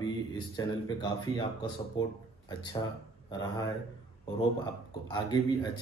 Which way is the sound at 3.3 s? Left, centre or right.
Centre.